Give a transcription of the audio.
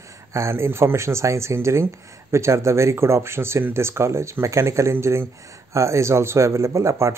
and information science engineering, which are the very good options in this college. Mechanical engineering is also available apart.